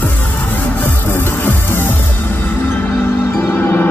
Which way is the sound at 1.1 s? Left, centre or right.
Left.